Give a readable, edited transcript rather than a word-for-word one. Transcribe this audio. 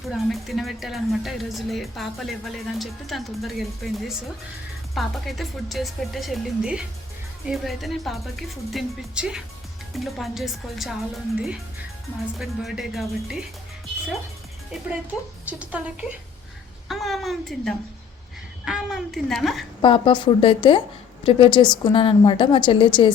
ఇప్పుడు ఆమెకు తినబెట్టాలన్నమాట. ఈరోజు పాపలు ఇవ్వలేదని చెప్పి తను తొందరగా వెళ్ళిపోయింది. సో పాపకైతే ఫుడ్ చేసి పెట్టేసి వెళ్ళింది. ఇప్పుడైతే నేను పాపకి ఫుడ్ తినిపించి ఇంట్లో పని చేసుకోవాలి, చాలా ఉంది. మా హస్బెండ్ బర్త్డే కాబట్టి. సో ఇప్పుడైతే చిట్టు తలకి అమ్మ అమ్మ తిందాం, అమ్మ తిందామా. పాప ఫుడ్ అయితే ప్రిపేర్ చేసుకున్నాను అనమాట. మా చెల్లి.